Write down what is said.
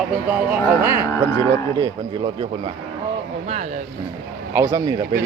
เพิ่นก็เอามา เพิ่นสิลดอยู่เด้ เพิ่นสิลดอยู่เพิ่นว่า เอามาเลย เอาซ้ำนี่ล่ะไป